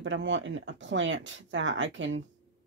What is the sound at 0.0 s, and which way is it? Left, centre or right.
Speech, right.